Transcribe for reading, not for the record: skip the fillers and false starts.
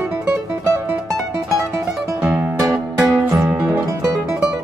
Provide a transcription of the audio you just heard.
(no speech)